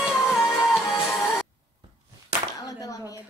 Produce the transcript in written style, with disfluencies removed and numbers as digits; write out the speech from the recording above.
Ale Bellamy je.